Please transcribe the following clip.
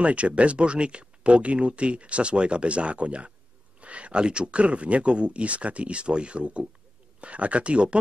Onaj će bezbožnik poginuti sa svojega bezakonja, ali ću krv njegovu iskati iz tvojih ruku. A kad ti